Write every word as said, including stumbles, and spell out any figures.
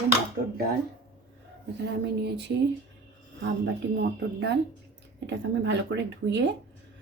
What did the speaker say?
মটর ডাল, এখানে আমি নিয়েছি হাফ বাটি মটর ডাল। এটাকে আমি ভালো করে ধুয়ে।